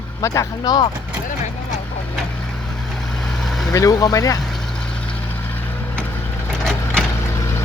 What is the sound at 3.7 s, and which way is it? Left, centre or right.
Speech, left.